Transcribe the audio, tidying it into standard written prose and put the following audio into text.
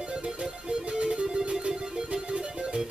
(no speech)